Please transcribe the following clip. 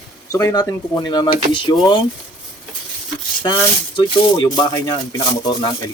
So ngayon natin kukunin naman is yung stand. So ito, yung bahay niya, ang pinakamotor ng